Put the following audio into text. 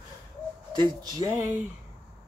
Did Jay?